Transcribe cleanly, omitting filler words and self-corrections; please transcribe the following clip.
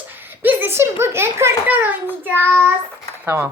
Biz de şimdi bugün koridor oynayacağız. Tamam.